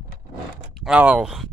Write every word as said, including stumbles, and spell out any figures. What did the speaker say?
Oh.